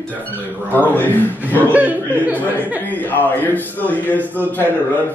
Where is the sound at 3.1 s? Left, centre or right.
Left.